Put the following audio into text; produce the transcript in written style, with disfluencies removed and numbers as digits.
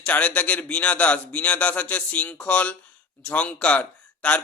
চারের দাগের বীণা দাস, বীণা দাস হচ্ছে শৃঙ্খল ঝঙ্কার।